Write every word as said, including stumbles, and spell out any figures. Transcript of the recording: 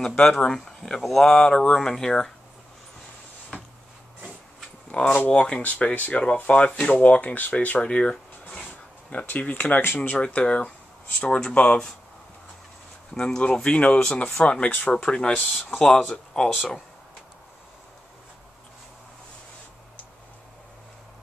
In the bedroom, you have a lot of room in here. A lot of walking space. You got about five feet of walking space right here. You got T V connections right there, storage above. And then the little V-nose in the front makes for a pretty nice closet also.